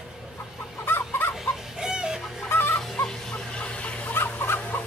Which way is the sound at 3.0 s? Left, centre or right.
Left.